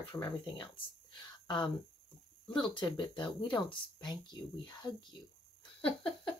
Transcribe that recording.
From everything else. Little tidbit though, we don't spank you, we hug you.